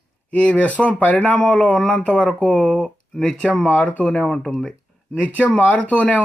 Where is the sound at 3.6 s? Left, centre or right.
Left.